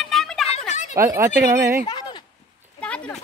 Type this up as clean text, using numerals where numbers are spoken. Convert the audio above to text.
වත් එක නෑ නේ.